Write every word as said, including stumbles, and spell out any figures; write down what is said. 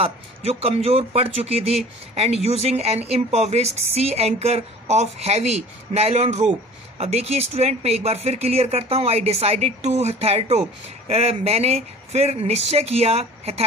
जो कमज़ोर पड़ चुकी थी, and using an improvised sea anchor of heavy nylon rope. अब देखिए स्टूडेंट, मैं एक बार फिर क्लियर करता हूँ। I decided to hitherto, मैंने फिर निश्चय किया।